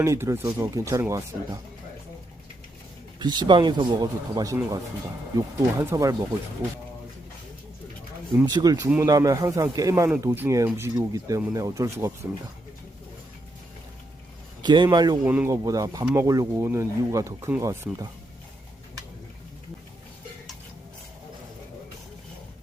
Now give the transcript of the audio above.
들어있어서 괜찮은 것 같습니다. PC방에서 먹어서 더 맛있는 것 같습니다. 욕도 한 사발 먹어주고 음식을 주문하면 항상 게임하는 도중에 음식이 오기 때문에 어쩔 수가 없습니다. 게임하려고 오는 것보다 밥 먹으려고 오는 이유가 더 큰 것 같습니다.